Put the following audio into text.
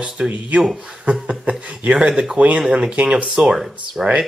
To you. You're the queen and the king of swords, right?